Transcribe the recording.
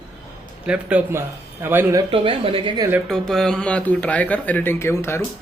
લેપટોપમાં. આ ભાઈનું લેપટોપ હે, મને કહે કે લેપટોપમાં તું ટ્રાય કર એડિટિંગ કેવું તારું.